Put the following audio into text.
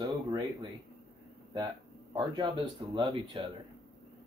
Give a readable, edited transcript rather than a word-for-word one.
So greatly that our job is to love each other.